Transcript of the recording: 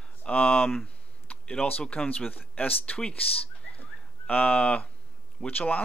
It also comes with sTweaks, which allows